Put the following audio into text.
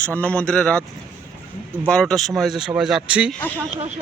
স্বর্ণ মন্দিরে রাত 12টার সময় যে সবাই যাচ্ছি।